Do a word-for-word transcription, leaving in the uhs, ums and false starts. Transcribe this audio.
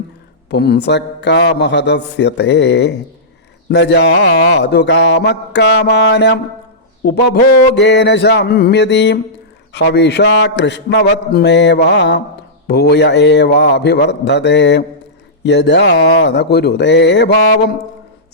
പുംസക്കാമഹതസ്യ തേ. ന ജാതു കാമക്കാമാനം ഉപഭോഗേന ശാമ്യതി ഹവിഷാ കൃഷ്ണവത്മേവ ഭൂയ ഏവാഭിവർദ്ധത്തെ. യദാ ന കുരുതേ ഭാവം.